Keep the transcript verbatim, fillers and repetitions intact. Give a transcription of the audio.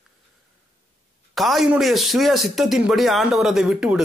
காயினுடைய சுய சித்தத்தின்படி ஆண்டவர் அதை விட்டு விடு.